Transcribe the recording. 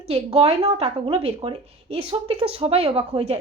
গয়না ও টাকাগুলো বের করে। এসব দেখে সবাই অবাক হয়ে যায়।